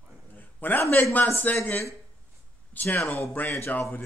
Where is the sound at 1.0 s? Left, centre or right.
Left.